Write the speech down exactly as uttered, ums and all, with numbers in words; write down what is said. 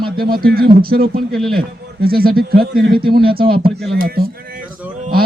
माध्यमातून जी वृक्षारोपण केलेले आहे, त्याच्यासाठी खत निर्मिती म्हणून याचा वापर केला जातो.